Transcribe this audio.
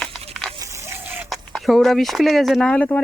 সৌরভ স্কুলে গেছে, না হলে তোমার।